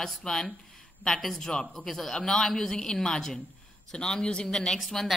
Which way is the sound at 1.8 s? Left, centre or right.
Centre.